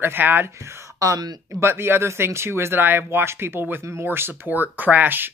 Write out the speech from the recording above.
I've had. But the other thing too is that I have watched people with more support crash.